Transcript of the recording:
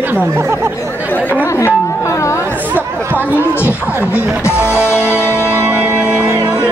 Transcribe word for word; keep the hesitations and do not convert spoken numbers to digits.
सब पानी झाड़ दिया।